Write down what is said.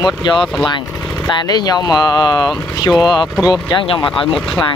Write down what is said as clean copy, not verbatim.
មុតយកស្រឡាញ់តែនេះខ្ញុំព្យួរព្រោះអញ្ចឹងខ្ញុំអត់ឲ្យមុតខ្លាំង។